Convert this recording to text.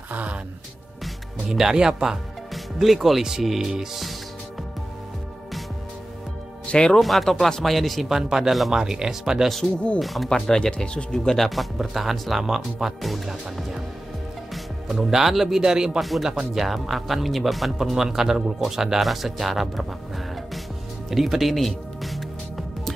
Menghindari apa? Glikolisis. Serum atau plasma yang disimpan pada lemari es pada suhu 4 derajat Celcius juga dapat bertahan selama 48 jam. Penundaan lebih dari 48 jam akan menyebabkan penurunan kadar glukosa darah secara bermakna. Jadi seperti ini.